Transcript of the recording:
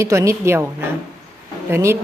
ตัวนิดเดียวนะ เหลือนิด